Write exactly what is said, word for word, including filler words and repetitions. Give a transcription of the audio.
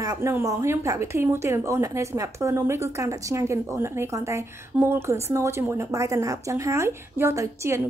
នឹងហ្មង។ ខ្ញុំប្រាប់វិធីមួយទៀតបងប្អូនអ្នកគ្នា សម្រាប់ធ្វើនំនេះគឺកាន់តែឆ្ងាញ់ទៀតបងប្អូនអ្នកគ្នា គ្រាន់តែមូលគ្រឿងស្នូលជាមួយនឹងបាយដំណើបចឹងហើយយកទៅចៀន។